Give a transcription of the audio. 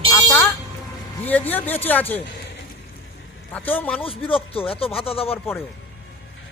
ভাতা দিয়ে দিয়ে বেঁচে আছে, তাতেও মানুষ বিরক্ত এত ভাতা দেওয়ার পরেও।